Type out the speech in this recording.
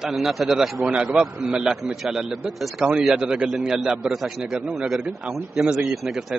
ፈጣንና ተደራሽ በሆነ አግባብ መላክ መቻል አለበት። እስካሁን እያደረገልን ያለ አበረታች ነገር ነው። ነገር ግን አሁን የመዘግየት ነገር።